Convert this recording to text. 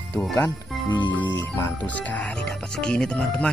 Tuh kan, wih, mantul sekali dapat segini teman-teman.